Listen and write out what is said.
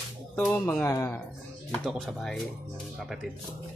Ito mga dito ako sa bahay ng kapatid ko.